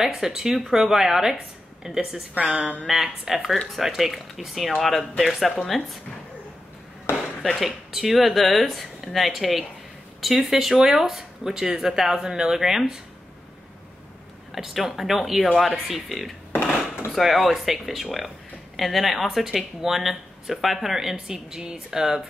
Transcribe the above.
So 2 probiotics, and this is from Max Effort. So I take, you've seen a lot of their supplements. So I take 2 of those, and then I take 2 fish oils, which is 1,000 milligrams. I don't eat a lot of seafood, so I always take fish oil. And then I also take 1, so 500 mcgs of